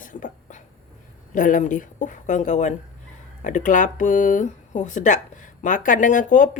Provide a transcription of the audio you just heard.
Nampak? Dalam dia. Kawan-kawan. Ada kelapa. Oh, sedap. Makan dengan kopi.